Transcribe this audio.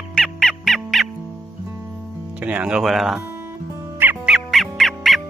就两个回来了。